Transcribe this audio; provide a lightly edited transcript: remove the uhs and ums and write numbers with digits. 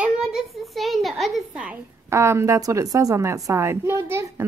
And what does it say on the other side? That's what it says on that side. No, this. And